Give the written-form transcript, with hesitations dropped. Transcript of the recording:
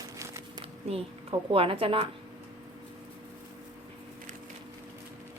นี่ข้าวคั่วนะจ๊ะเนาะ